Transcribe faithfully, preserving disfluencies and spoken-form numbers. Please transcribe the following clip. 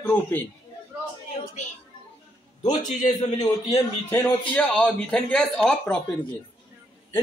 Propane. दो चीजें इसमें मिली होती है, मीथेन होती है और मीथेन गैस और प्रोपेन गैस।